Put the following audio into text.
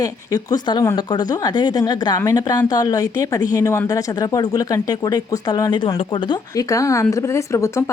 ఎక్కువ స్థలం ఉండకూడదు. అదేవిధంగా గ్రామీణ ప్రాంతాల్లో అయితే 1500 చదరపు అడుగుల కంటే కూడా ఎక్కువ స్థలం అనేది ఉండకూడదు. ఇక ఆంధ్రప్రదేశ్ ప్రభుత్వం.